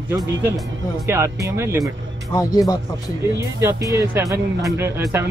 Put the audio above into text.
जो डीजल है ना उसके RPM है लिमिट। हाँ ये बात आपसे ये जाती है 700,